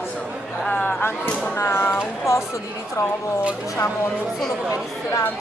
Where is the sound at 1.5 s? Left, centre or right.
Left.